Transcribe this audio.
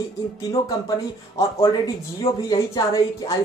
इन तीनों कंपनी और ऑलरेडी जियो भी यही चाह रही है कि।